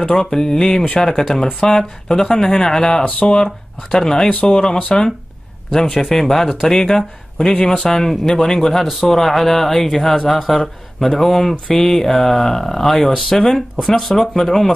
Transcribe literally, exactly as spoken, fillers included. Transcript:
AirDrop لمشاركة الملفات. لو دخلنا هنا على الصور، اخترنا أي صورة مثلا زي ما شايفين بهذه الطريقة، ونيجي مثلا نبغى ننقل هذه الصورة على أي جهاز آخر مدعوم في iOS سبعة وفي نفس الوقت مدعومة.